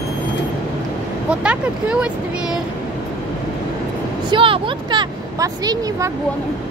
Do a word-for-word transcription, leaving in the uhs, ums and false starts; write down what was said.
Вот так открылась дверь. Все, а вот последние вагоны.